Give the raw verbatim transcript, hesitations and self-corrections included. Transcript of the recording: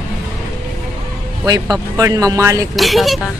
Way popcorn, mamalik na tata.